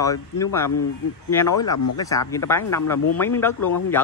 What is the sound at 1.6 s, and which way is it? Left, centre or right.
Speech, left.